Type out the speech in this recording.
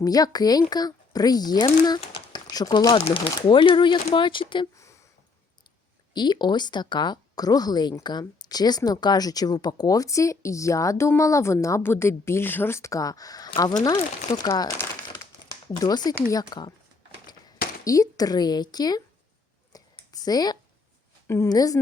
М'якенька, приємна, шоколадного кольору, як бачите. І ось така кругленька. Чесно кажучи, в упаковці я думала, вона буде більш жорстка, а вона така досить м'яка. І третє, це не знаю.